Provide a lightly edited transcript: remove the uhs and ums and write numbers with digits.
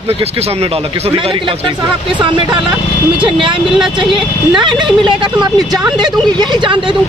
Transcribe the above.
आपने किसके सामने डाला, किस अधिकारी के पास? कलेक्टर साहब के सामने डाला। मुझे न्याय मिलना चाहिए, न्याय नहीं मिलेगा तो मैं अपनी जान दे दूंगी, यही जान दे दूंगी।